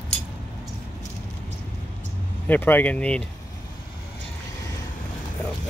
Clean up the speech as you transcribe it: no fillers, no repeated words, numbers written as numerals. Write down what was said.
You're probably gonna need.